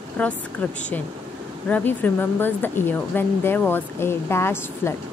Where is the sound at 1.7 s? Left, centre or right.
Centre.